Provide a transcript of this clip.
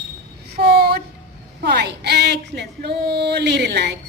4, 5. Excellent. Slowly relax.